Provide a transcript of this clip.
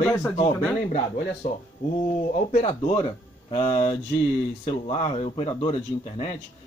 Essa dica, né? Bem lembrado, olha só. A operadora de celular, a operadora de internet,